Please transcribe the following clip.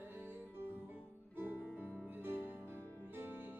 Come go with me.